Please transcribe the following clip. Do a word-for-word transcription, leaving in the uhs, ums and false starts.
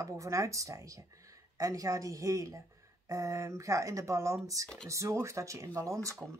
Bovenuit stijgen. En ga die helen. Um, ga in de balans. Zorg dat je in balans komt.